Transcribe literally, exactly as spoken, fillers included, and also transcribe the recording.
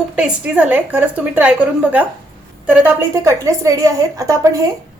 खूप टेस्टी झालंय, खरंच तुम्ही ट्राय करून बघा. तर आता आपले इथे कटलेट्स रेडी आहेत. आता आपण हे